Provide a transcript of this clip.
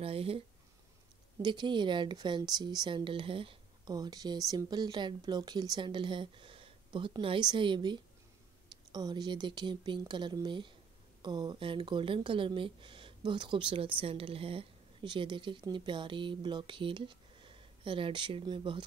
आए हैं। देखें ये red fancy sandal है और ये simple red block heel sandal है, बहुत नाइस है ये भी। और ये देखें पिंक कलर में और and golden colour में बहुत खूबसूरत सैंडल है। ये देखें कितनी प्यारी block heal red shade में बहुत।